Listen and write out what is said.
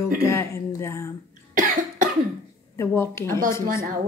Yoga and the walking. About 1 hour.